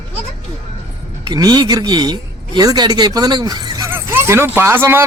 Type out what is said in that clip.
நீ கிறுக்கி எதுக்கு அடிக்க? இப்பதானே இன்னும் பாசமா.